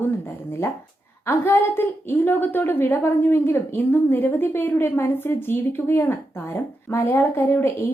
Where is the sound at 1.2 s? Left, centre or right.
Left.